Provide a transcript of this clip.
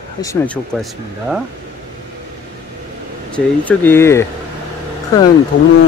하시면 좋을 것 같습니다. 이제 이쪽이 큰 동문.